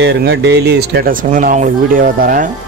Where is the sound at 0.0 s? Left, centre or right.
Right.